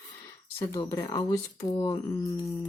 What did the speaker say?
Все добре. А ось по